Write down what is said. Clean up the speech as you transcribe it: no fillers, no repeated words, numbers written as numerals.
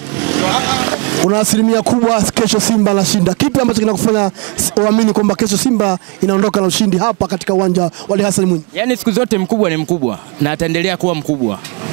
Una asilimia kubwa kesho Simba anashinda. Kipi ambacho kinakufanya uamini kwamba kesho Simba inaondoka na ushindi hapa katika uwanja wa Ali Hassan Mwinyi? Yaani siku zote mkubwa ni mkubwa na ataendelea kuwa mkubwa.